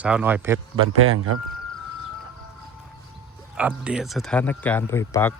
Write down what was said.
สาวน้อยเพชรบันแพงครับ อัปเดตสถานการณ์โดยปัก